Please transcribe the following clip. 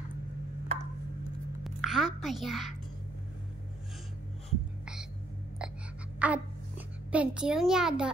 Apa ya? Pensilnya ada.